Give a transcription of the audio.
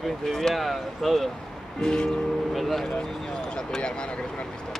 Coincidía todo. ¿Verdad? Cosa tuya, hermano, que eres un artista.